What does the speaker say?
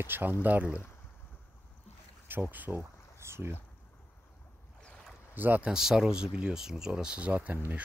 Çandarlı. Çok soğuk suyu. Zaten Saroz'u biliyorsunuz. Orası zaten meşhur.